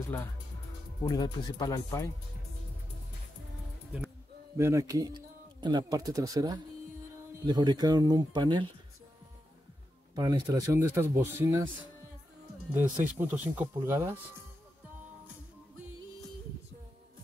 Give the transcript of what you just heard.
Es la unidad principal Alpine. Vean aquí en la parte trasera le fabricaron un panel para la instalación de estas bocinas de 6.5 pulgadas.